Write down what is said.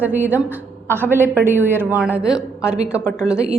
அகவிலைப்படி உயர்வானது அறிவிக்கப்பட்டுள்ளது.